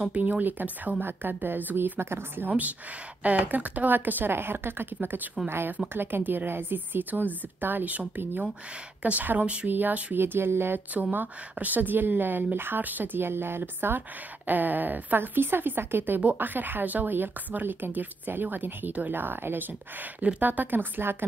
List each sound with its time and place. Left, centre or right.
0.1 s a woman's voice: right
1.0 s a woman's voice: right
2.0 s speech: right
3.3 s a woman's voice: right
9.0 s a woman's voice: right
9.4 s speech: right
9.7 s a woman's voice: right
10.1 s speech: right
11.0 s a woman's voice: right
20.2 s a woman's voice: right